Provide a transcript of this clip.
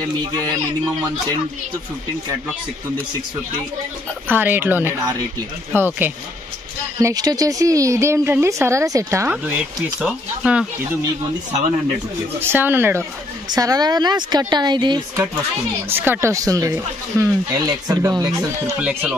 మీకు minimum 10 to 15 catalogue సిక్తుంది, 650. ఆ రేట్లోనే. ఆ రేట్లే. ఓకే, నెక్స్ట్ వచ్చేసి ఇదేంటండి, సరారా సెట్టా? అది 8 పీస్. ఇది మీకు ఉంది 700 రూపీస్. 700. సరారానా స్కర్ట్ అనేది? స్కర్ట్ వస్తుంది మేడం. స్కర్ట్ వస్తుంది ఇది. L, XL, double XL, triple XL.